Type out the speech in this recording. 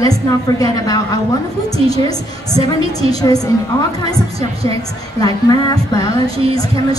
Let's not forget about our wonderful teachers, 70 teachers in all kinds of subjects like math, biology, chemistry.